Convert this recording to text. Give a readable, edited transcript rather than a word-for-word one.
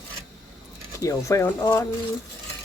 เคี่ยวไฟอ่อนๆ